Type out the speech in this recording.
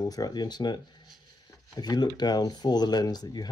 All throughout the internet. If you look down for the lens that you